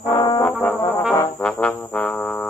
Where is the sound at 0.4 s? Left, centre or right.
Left.